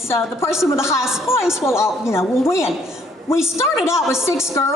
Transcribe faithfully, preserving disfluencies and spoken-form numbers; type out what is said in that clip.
So the person with the highest points will, you know, will win. We started out with six girls.